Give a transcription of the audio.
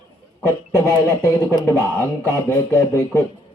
ಕೊಟ್ಟು ಬಾ, ಇಲ್ಲ ತೆಗೆದುಕೊಂಡು ಬಾ, ಅಂಕ ಬೇಕೇ ಬೇಕು.